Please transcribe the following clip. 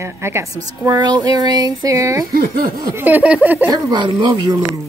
I got some squirrel earrings here. Everybody loves your little.